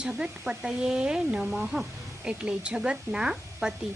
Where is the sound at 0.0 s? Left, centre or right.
Centre.